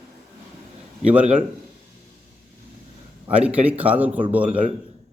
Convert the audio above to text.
இவர்கள் அடிக்கடி காதல் கொள்பவர்கள்.